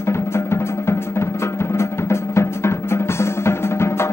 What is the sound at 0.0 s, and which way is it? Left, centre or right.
Music, left.